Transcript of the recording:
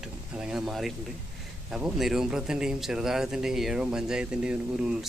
അതങ്ങനെ മാറിയിട്ടുണ്ട്. അപ്പോൾ നെരുവമ്പ്രത്തിന്റെയും ചെറുതാഴത്തിന്റെയും ഏഴോം പഞ്ചായത്തിന്റെയും ഒരു.